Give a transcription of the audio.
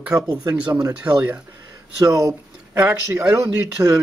A couple of things I'm going to tell you. So actually, I don't need to